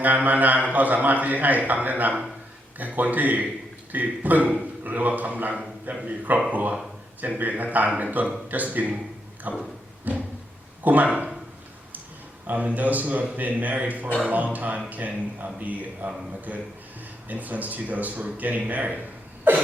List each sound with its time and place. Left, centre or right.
0.0 s a man's voice: right
5.9 s speech: right
6.5 s a man's voice: right
10.1 s a sound: right
10.8 s speech: right
12.5 s a man's voice: right